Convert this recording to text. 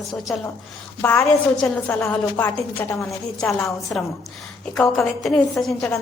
భార్య సూచనలు, సలహాలు పాటించడం అనేది చాలా అవసరము. ఇక ఒక వ్యక్తిని విశ్వసించడం.